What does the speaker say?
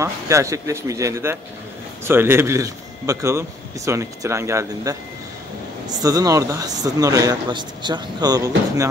Gerçekleşmeyeceğini de söyleyebilirim. Bakalım bir sonraki tren geldiğinde. Stadın oraya yaklaştıkça kalabalık ne